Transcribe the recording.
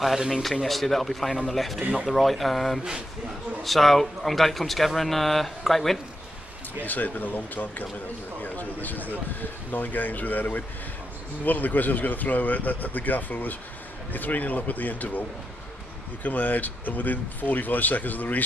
I had an inkling yesterday that I'll be playing on the left and not the right. So I'm glad it come together and great win. You say it's been a long time coming, hasn't it? Yeah, so this is the 9 games without a win. One of the questions I was going to throw at the gaffer was, you're 3-0 up at the interval, you come out and within 45 seconds of the